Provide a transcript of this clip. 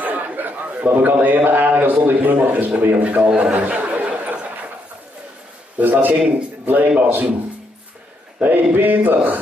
Mer bekans eine ergens tot ich nummerkes probeer te kalle. Dus dat ging bliekbaar zoe. Hey Peter,